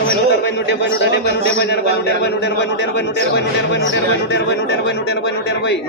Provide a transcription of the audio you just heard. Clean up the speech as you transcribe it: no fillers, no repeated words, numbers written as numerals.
160, 170, 170, 180, 180, 180, 180, 180, 180, 180, 180, 180, 180, 180, 180.